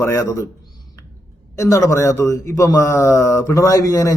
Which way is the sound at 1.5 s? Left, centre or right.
Left.